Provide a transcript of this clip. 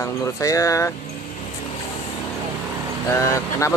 Menurut saya, kenapa